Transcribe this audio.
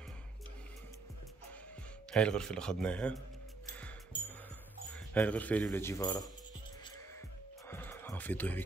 هاي الغرفة اللي أخذناها، هاي الغرفة اللي لجيفارا. في ضوء.